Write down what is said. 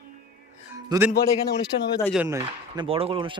দুদিন পরে এখানে অনুষ্ঠান হবে, তাই জন্যই মানে বড় করে অনুষ্ঠান।